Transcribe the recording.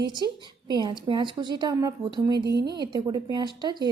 দিয়েছি পেঁয়াজ। পেঁয়াজ কুচিটা আমরা প্রথমে দিইনি, এতে করে পেঁয়াজটা।